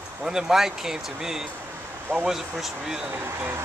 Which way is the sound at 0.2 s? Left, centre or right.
Centre.